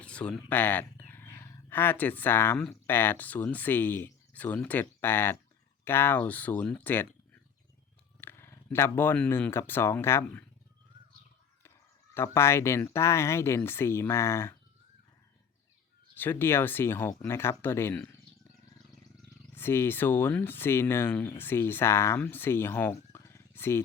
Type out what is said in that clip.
08 573 804 078 907 ดับบน 1 กับ 2 ครับ ต่อไปเด่นใต้ให้เด่น 4 มา ชุดเดียว 46 นะครับ ตัวเด่น 40 41 43 46 4